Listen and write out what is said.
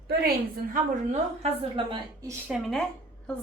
Böreğimizin hamurunu hazırlama işlemine.